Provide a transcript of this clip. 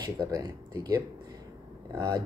कर रहे हैं, ठीक है।